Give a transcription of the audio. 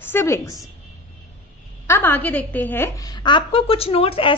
siblings. अब आगे देखते हैं, आपको कुछ नोट्स।